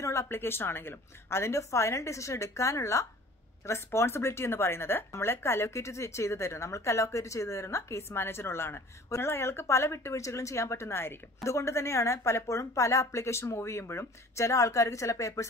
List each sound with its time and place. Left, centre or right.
0.0 s a woman's voice: left